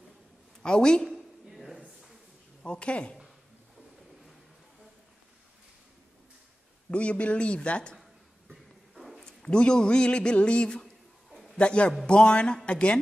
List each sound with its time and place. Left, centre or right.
0.6 s speech: centre
1.1 s a sound: centre
2.6 s a man's voice: left
6.9 s a man's voice: left
8.9 s a sound: centre
9.2 s a man's voice: centre